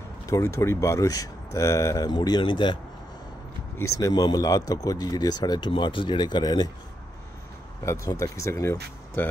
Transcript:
تھوڑی تھوڑی بارش تے مڑی آنی تے اس نے معاملات تکو جی، جیڑے ساڑے ٹماٹر جیڑے گھرے نے، اے تساں تکی سکنے ہو۔ تے